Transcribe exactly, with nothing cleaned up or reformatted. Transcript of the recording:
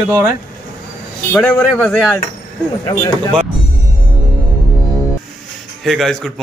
दौर है, बड़े बुरे फंसे आज। Hey guys, good.